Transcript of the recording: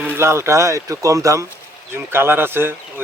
লালটা একটু কম দাম, যেমন কালার আছে।